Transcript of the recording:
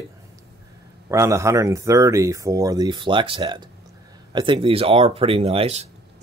Around 130 for the flex head. I think these are pretty nice.